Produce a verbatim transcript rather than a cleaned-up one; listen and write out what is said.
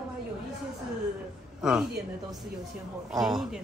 有一些是贵一点的都是有现货，便宜一点。